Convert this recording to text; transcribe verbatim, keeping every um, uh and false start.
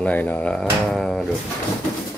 Này là đã được.